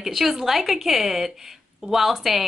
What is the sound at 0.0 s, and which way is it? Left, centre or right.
A woman's voice, centre.